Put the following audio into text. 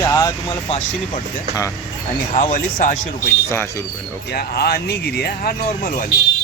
हा तुम्हाला 500नी पडते. आणि हा वाली 600 रुपये. 600 रुपये, ओके. हा अन्नीगिरी आहे, हा नॉर्मल वाली आहे.